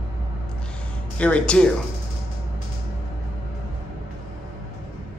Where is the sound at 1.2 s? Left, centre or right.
Centre.